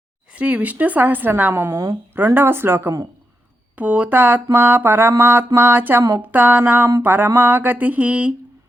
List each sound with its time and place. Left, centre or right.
0.3 s a woman's voice: right
2.1 s mantra: right
3.8 s a woman's voice: right
4.5 s mantra: right
6.2 s a woman's voice: right
7.0 s mantra: right
7.3 s a woman's voice: right